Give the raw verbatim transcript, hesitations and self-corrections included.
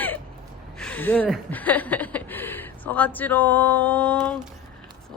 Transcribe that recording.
이제 속았지롱.